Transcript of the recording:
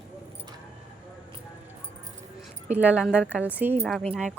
పిల్లలందరూ కలిసి ఇలా వినాయక.